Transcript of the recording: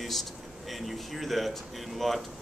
East, and you hear that in a lot.